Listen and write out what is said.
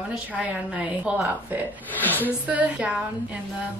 I want to try on my whole outfit. This is the gown and the